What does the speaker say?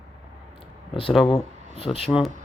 Mesela bu satışımı.